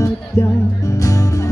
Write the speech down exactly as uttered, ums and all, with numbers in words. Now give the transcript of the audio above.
Da.